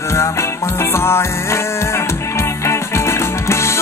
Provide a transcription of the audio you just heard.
มือใส